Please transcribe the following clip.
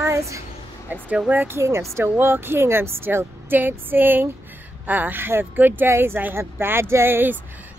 Guys, I'm still working, I'm still walking, I'm still dancing. I have good days, I have bad days.